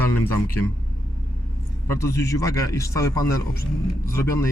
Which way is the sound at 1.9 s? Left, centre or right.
Centre.